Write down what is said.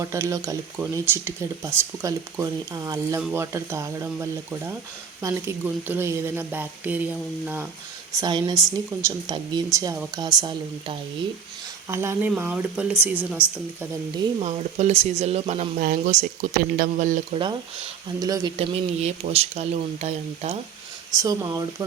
వాటర్లో కలుపుకొని చిటికెడు పసుపు కలుపుకొని ఆ అల్లం వాటర్ తాగడం వల్ల కూడా మనకి గొంతులో ఏదైనా బ్యాక్టీరియా ఉన్నా సైనస్ని కొంచెం తగ్గించే అవకాశాలు ఉంటాయి. అలానే మామిడి పళ్ళు సీజన్ వస్తుంది కదండి. మామిడి పళ్ళు సీజన్లో మనం మ్యాంగోస్ ఎక్కువ తినడం వల్ల కూడా అందులో విటమిన్ ఏ పోషకాలు ఉంటాయంట. సో మామిడి పండు.